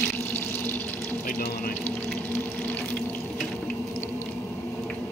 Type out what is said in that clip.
Lie down.